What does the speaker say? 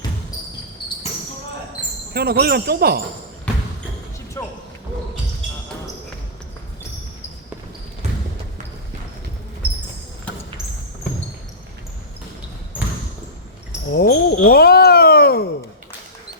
태훈아, 거기 가면 좁아. 10초. 오, 와!